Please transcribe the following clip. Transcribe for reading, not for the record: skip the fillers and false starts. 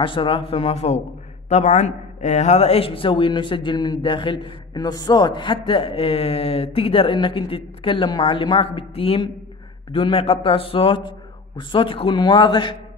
10 فما فوق. طبعا هذا إيش بيسوي؟ انه يسجل من الداخل، انه الصوت حتى تقدر انك انت تتكلم مع اللي معك بال team بدون ما يقطع الصوت، والصوت يكون واضح.